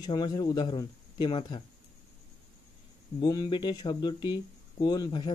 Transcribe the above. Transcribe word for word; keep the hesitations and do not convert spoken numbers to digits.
সমাসের উদাহরণ? তেমাথা। বোমবেটে শব্দটি কোন ভাষা?